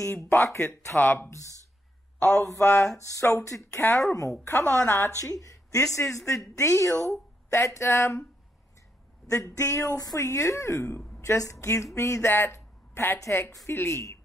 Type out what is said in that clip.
Bucket tubs of salted caramel. Come on, Archie. This is the deal that, the deal for you. Just give me that Patek Philippe.